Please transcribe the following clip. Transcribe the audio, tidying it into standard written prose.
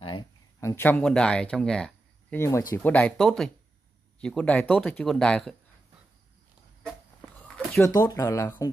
Đấy, hàng trăm con đài ở trong nhà. Thế nhưng mà chỉ có đài tốt thôi, chỉ có đài tốt thôi, chứ còn đài chưa tốt là không.